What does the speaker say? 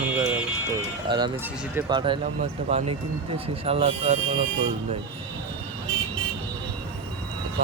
অবস্থা। আর আমি শিশিতে পাঠাইলাম একটা পানি কিনতে, সে শালা তো আর কোনো খোঁজ নেই।